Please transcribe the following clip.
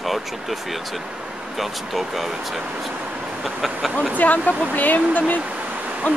Couch und der Fernsehen. Den ganzen Tag auch, wenn es sein muss. Und Sie haben kein Problem damit? Und